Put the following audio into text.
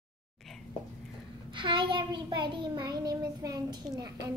Hi everybody, my name is Vantina and